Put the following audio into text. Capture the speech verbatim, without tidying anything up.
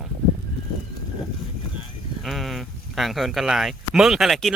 อืมห่างเหินกันหลาย มึงอะไรกิน